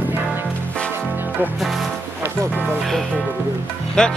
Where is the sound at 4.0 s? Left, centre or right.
Centre.